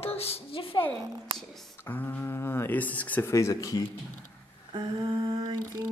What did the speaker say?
Diferentes. Ah, esses que você fez aqui. Ah, entendi.